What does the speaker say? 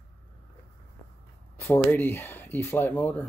480 E-flite motor.